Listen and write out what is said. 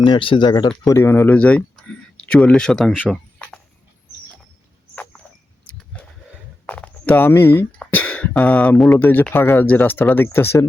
নিয়ে আসছি। জায়গাটার পরিমাণ হলো যাই 44%। তা আমি মূলত এই যে ফাঁকা যে রাস্তাটা দেখতেছেন,